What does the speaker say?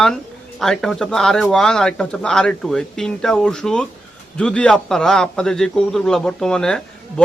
আরেকটা হচ্ছে আপনার RA1, আরেকটা হচ্ছে আপনার RA2। এই তিনটা ওষুধ যদি আপনারা আপনাদের যে কবুতরগুলো বর্তমানে